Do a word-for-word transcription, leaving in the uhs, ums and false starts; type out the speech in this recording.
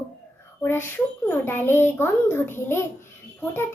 ওরা শুকনো ডালে গন্ধ ঢেলে ফোঁটা।